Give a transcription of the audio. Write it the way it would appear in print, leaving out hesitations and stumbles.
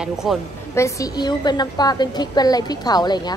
ทุกคน เป็นซีอิ๊วเป็นน้ำปลาเป็นพริกเป็นอะไรพริกเผาอะไรอย่างเงี้ย